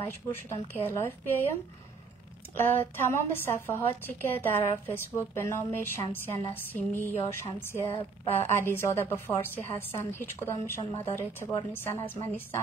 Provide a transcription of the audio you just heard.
مجبور شدم که live بیایم. تمام صفحاتی که در فیسبوک به نام شمسیه نسیمی یا شمسیه علیزاده به فارسی هستن، هیچ کدامشون مدار اعتبار نیستن، از من نیستن.